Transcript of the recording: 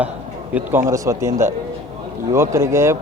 Youth Congress ವತಿಯಿಂದ ಯುವಕರಿಗೆ.